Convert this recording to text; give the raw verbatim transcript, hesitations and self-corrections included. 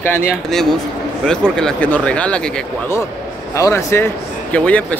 Scania tenemos, pero es porque las que nos regalan en Ecuador. Ahora sé que voy a empezar.